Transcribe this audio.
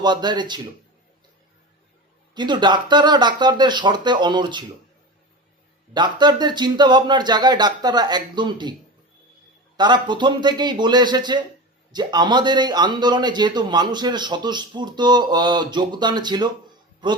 বন্দ্যোপাধ্যায়ের ছিল। কিন্তু ডাক্তাররা ডাক্তারদের শর্তে অনড় ছিল। ডাক্তারদের চিন্তাভাবনার জায়গায় ডাক্তাররা একদম ঠিক। তারা প্রথম থেকেই বলে এসেছে যে আমাদের এই আন্দোলনে যেহেতু মানুষের স্বতঃস্ফূর্ত যোগদান ছিল।